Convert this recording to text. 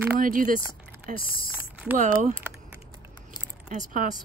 You want to do this as slow as possible.